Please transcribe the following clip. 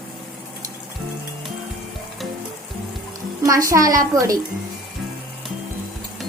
మసాలా పొడి.